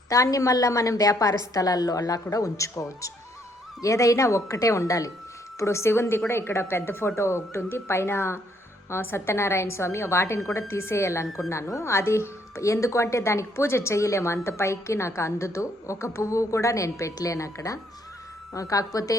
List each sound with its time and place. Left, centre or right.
0.1 s a woman's voice: left
5.5 s a woman's voice: left